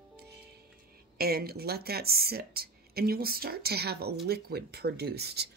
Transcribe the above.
And let that sit. And you will start to have a liquid produced.